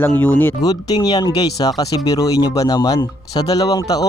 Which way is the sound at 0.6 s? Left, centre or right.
Left.